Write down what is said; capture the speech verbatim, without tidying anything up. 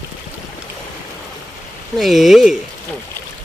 นี่